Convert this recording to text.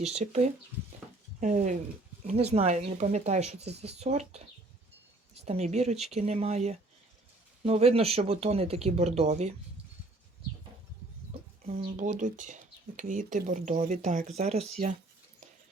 Шипи. Не знаю, не пам'ятаю, що це за сорт. Десь там і бірочки немає. Ну, видно, що бутони такі бордові. Будуть квіти бордові. Так, зараз я.